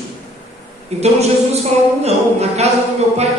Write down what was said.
Então Jesus fala: não, na casa do meu pai.